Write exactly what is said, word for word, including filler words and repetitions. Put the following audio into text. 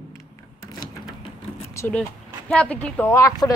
So the, you have to keep the lock for the.